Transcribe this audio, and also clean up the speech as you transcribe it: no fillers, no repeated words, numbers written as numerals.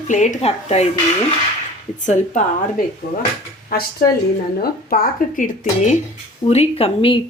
ಪ್ಲೇಟ್ಗೆ ಹಾಕ್ತಾಯಿದ್ದೀನಿ. ಇದು ಸ್ವಲ್ಪ ಆರಬೇಕು. ಅಷ್ಟರಲ್ಲಿ ನಾನು ಪಾಕಕ್ಕೆ ಇಡ್ತೀನಿ. ಉರಿ ಕಮ್ಮಿ.